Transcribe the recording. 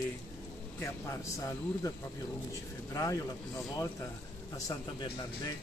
È apparsa a Lourdes proprio l'11 febbraio, la prima volta a Santa Bernadette.